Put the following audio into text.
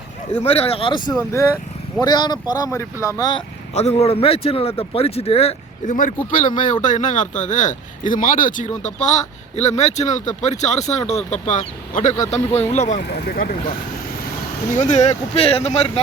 இது மாதிரி அரசு வந்து முறையான பராமரிப்பு இல்லாமல் அதுங்களோட மேய்ச்சல் நிலத்தை பறிச்சுட்டு இது மாதிரி குப்பையில் மேய விட்டால் என்னங்க அர்த்தம்? இது மாடு வச்சுக்கிறோம் தப்பா, இல்லை மேய்ச்சல் நிலத்தை பறித்து அரசாங்கத்தோட தப்பா? அப்படியே தம்பி கொஞ்சம் உள்ளே வாங்கப்பா, அப்படியே காட்டுங்கப்பா. இன்றைக்கி வந்து குப்பையை எந்த மாதிரி.